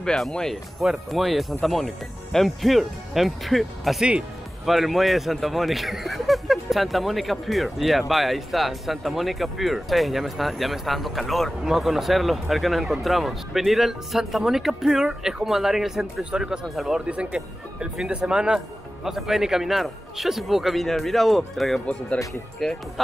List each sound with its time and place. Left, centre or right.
0.0 s speech: centre
17.0 s speech: centre